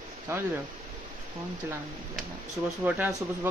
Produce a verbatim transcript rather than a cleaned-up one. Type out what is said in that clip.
समझ रहे हो, फ़ोन चलाने निकला था। सुबह सुबह उठा, सुबह सुबह।